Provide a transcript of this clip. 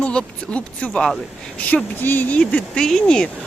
лупцювали, щоб її дитині.